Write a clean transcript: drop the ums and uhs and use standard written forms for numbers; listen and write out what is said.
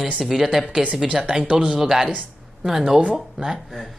Nesse vídeo, até porque esse vídeo já tá em todos os lugares, não é novo, né? É.